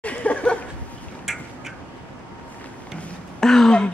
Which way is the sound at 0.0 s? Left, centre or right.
Left.